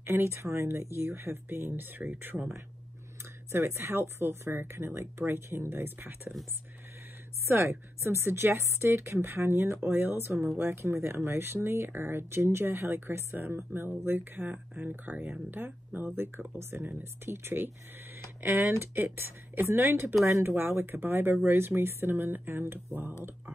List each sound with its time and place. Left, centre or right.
0.0 s speech: right
3.5 s speech: right
7.4 s speech: right
14.5 s speech: right